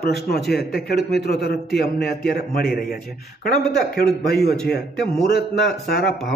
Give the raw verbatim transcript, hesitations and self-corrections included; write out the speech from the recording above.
પ્રશ્નો છે તે ખેડૂત મિત્રો તરફથી અમને અત્યારે મળી રહ્યા છે. ઘણા બધા ખેડૂત ભાઈઓ છે તે મુહૂર્તના સારા ભાવ.